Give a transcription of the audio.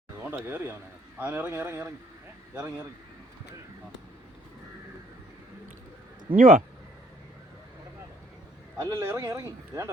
അതുകൊണ്ടാ കയറി അവനെ. അവൻ ഇറങ്ങി ഇറങ്ങി ഇറങ്ങി ഇറങ്ങി ഇറങ്ങി. ഇഞ്ഞു വാ. അല്ലല്ല, ഇറങ്ങി ഇറങ്ങി. വേണ്ട.